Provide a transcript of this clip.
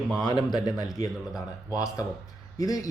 മാനം തന്നെ നൽകി എന്നുള്ളതാണ് വാസ്തവം. ഇത്.